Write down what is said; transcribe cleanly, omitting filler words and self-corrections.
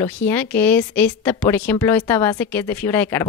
Que es esta, por ejemplo, esta base que es de fibra de carbono.